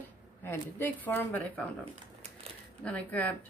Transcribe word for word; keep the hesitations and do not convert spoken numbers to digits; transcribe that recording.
I had to dig for them, but I found them. Then I grabbed